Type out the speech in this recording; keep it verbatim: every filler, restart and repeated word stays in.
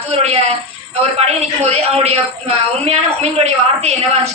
தூதருடைய ஒரு படையை நிற்கும் போது அவங்களுடைய அஹ், உண்மையான முஃமின்களுடைய வார்த்தை என்னவா இருந்துச்சு?